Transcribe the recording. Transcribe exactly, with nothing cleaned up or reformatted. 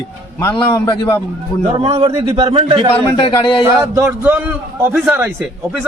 মানলাম আমরা কিবা ধর্মনগর ডিপার্টমেন্টের ডিপার্টমেন্টের গাড়ি আইয়া- দশজন অফিসার আইছে, অফিসার।